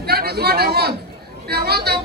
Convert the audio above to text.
That is what they want. They want to.